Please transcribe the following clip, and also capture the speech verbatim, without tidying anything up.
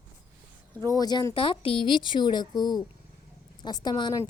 రోజంతా టీవీ చూడకు. అస్తమానం.